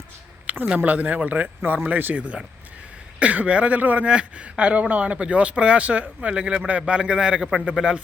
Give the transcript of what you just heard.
നമ്മളതിനെ വളരെ നോർമലൈസ് ചെയ്ത് കാണും. വേറെ ചിലർ പറഞ്ഞ ആരോപണമാണ് ഇപ്പോൾ ജോസ് പ്രകാശ് അല്ലെങ്കിൽ നമ്മുടെ ബാലൻ നായരൊക്കെ പണ്ട്.